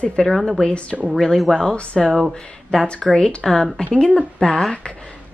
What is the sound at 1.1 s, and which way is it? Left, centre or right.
A woman's voice, centre.